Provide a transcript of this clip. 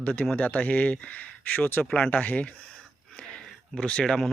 पद्धतीमध्ये आता हे शोचं प्लांट आहे, ब्रुसेडा म्हणून.